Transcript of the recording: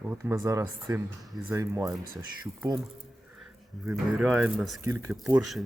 От ми зараз цим і займаємося щупом. Виміряємо, наскільки поршень.